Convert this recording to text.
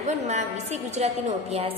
1માં વિષય ગુજરાતીનો અભ્યાસ.